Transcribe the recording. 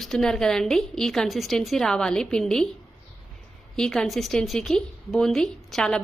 చూస్తున్నారు కదండి, ఈ కన్సిస్టెన్సీ రావాలి పిండి. ఈ కన్సిస్టెన్సీకి బూందీ చాలా.